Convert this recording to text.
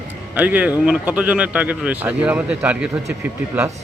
আজকে মানে কতজনের টার্গেট রয়েছে? আজকের আমাদের টার্গেট হচ্ছে 50+।